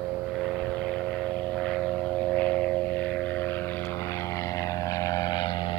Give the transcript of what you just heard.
(no speech)